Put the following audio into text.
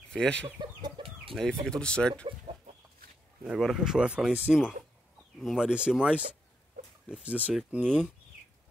Fecha, né? E fica tudo certo. Agora o cachorro vai ficar lá em cima, não vai descer mais. Eu fiz a cerquinha aí.